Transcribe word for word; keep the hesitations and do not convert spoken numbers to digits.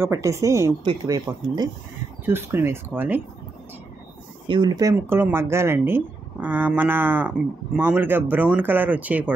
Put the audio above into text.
పట్టేసి ఉప్పు ఎక్కువైపోతుంది, చూసుకుని వేసుకోవాలి. ఈ ఉల్లిపాయ ముక్కలు మగ్గాలండి. మన మామూలుగా బ్రౌన్ కలర్ వచ్చేయకూడదు.